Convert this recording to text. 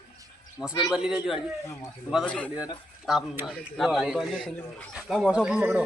મોસમ બદલી લેજો અરજી. ઉભા તો તાપ તાપ લાગે. મોસમ પકડો.